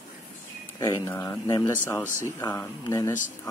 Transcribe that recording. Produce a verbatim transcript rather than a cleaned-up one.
And uh, nameless R C, uh, nameless.